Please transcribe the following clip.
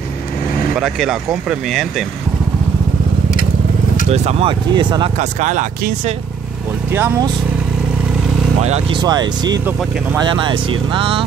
Para que la compren, mi gente. Entonces estamos aquí, esta es la cascada de la 15. Volteamos. Voy a ir aquí suavecito para que no me vayan a decir nada.